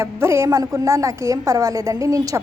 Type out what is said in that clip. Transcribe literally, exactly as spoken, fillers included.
ఎవ్వరు ఏమనుకున్నా నాకేం పర్వాలేదండి. నేను.